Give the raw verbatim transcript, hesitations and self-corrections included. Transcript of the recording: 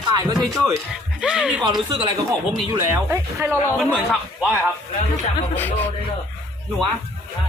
ตายก็เฉยๆไม่มีความรู้สึกอะไรกับของพวกนี้อยู่แล้ว เอ้ยใครรอรอ มันเหมือนครับว่าไงครับ แล้วรู้จักกับโบโลได้เหรอ หนูอะ